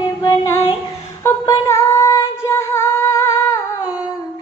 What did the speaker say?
बनाए अपना जहां।